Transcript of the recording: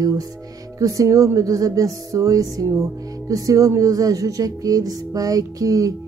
Deus. Que o Senhor, meu Deus, abençoe, Senhor. Que o Senhor, meu Deus, ajude aqueles, Pai, que